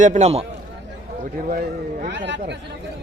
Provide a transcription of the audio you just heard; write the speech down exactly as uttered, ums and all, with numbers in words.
చెప్పినాము? ఒకటి ఇరవై ఐదు కడతారు.